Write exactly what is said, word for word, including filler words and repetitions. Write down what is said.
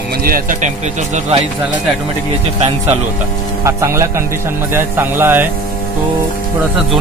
म्हणजे याचा टेम्परेचर जर राईज झाला तर ऑटोमॅटिकली याचे फॅन चालू होतात. हा चांगल्या कंडिशनमध्ये आहे, चांगला आहे. तो थोडासा जुना.